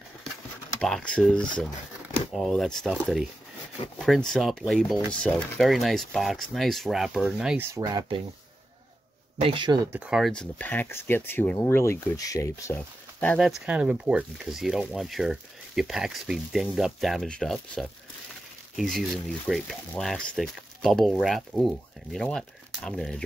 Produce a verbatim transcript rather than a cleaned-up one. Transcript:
boxes and all that stuff that he prints up, labels. So very nice box, nice wrapper, nice wrapping. Make sure that the cards and the packs get to you in really good shape. So that, that's kind of important 'cause you don't want your, your packs to be dinged up, damaged up. So he's using these great plastic bubble wrap. Ooh, and you know what? I'm gonna enjoy.